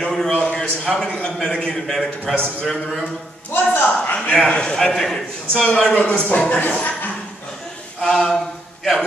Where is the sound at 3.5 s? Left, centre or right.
Left.